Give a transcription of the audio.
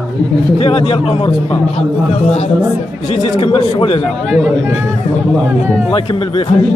كي غادي الأمور تما؟ جيتي تكمل الشغل هنا، الله يكمل بخير.